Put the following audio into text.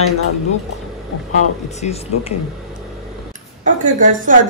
Final look of how it is looking. Okay guys, so at